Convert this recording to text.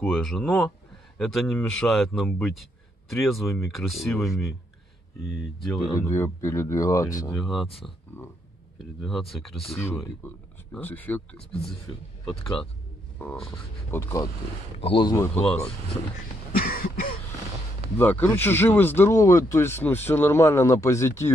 Такое же. Но это не мешает нам быть трезвыми, красивыми и делать... Передвигаться. Передвигаться. Ну, передвигаться красиво. Типа, спецэффекты. Спецэффект. Подкат. А, подкат. Глазной глаз. Подкат. Да, короче, живы, здоровы, то есть, ну, все нормально, на позитиве.